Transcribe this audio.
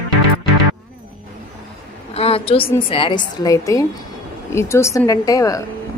చూసిన శారీస్లో అయితే ఇది చూస్తుంటే.